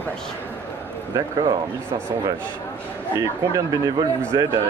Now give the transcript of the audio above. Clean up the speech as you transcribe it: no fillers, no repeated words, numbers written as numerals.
Vaches. D'accord, 1500 vaches. Et combien de bénévoles vous aident à